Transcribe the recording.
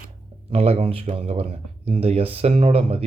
நல்லா கவனிச்சுக்கோங்க. பாருங்கள், இந்த எஸ்என்னோட மதிப்பு.